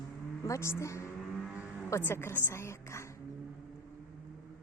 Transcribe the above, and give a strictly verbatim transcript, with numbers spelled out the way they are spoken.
Бачите? Оце краса яка.